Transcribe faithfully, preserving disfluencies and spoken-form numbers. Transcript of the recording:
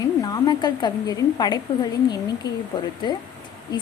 நாமக்கல் கவிஞரின் படைப்புகளின் எண்ணிக்கையை பொறுத்து.